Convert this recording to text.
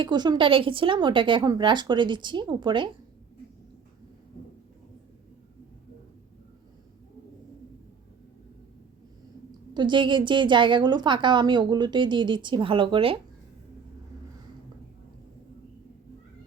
কুসুমটা রেখেছিলাম ওটাকে এখন ব্রাশ করে দিচ্ছি উপরে। তো যে যে জায়গাগুলো ফাঁকা আমি ওগুলোতেই দিয়ে দিচ্ছি ভালো করে।